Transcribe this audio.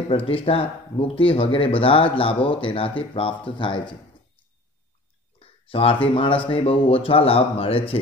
પ્રતિષ્ઠા, મુક્તિ વગેરે બધા જ લાભો તેનાથી પ્રાપ્ત થાય છે. સ્વાર્થી માણસને બહુ ઓછા લાભ મળે છે.